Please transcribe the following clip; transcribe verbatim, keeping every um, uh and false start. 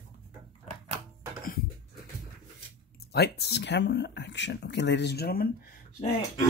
Lights, camera, action. Okay, ladies and gentlemen, today.